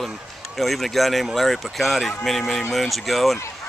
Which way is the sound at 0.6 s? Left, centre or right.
Centre.